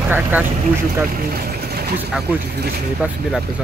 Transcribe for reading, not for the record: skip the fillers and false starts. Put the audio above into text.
Cache-bouche ou cache-nez, juste à cause du virus, ne pas filmer la personne.